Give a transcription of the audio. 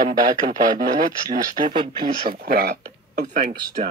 Come back in 5 minutes, you stupid piece of crap. Oh, thanks, Dad.